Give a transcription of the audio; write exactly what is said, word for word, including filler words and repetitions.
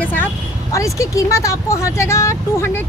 के साथ। और इसकी कीमत आपको हर जगह दो सौ।